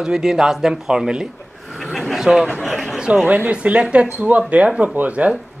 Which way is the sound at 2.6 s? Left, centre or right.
Centre.